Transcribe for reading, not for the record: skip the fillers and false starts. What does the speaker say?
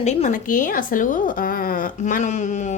మనకి అసలు మనం.